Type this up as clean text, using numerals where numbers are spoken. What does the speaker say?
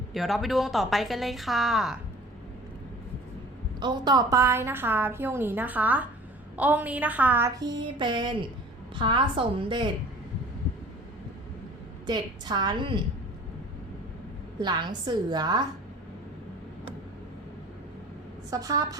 เดี๋ยวเราไปดูองค์ต่อไปกันเลยค่ะ องค์ต่อไปนะคะพี่องค์นี้นะคะ องค์นี้นะคะพี่เป็นพระสมเด็จ7ชั้น หลังเสือ สภาพ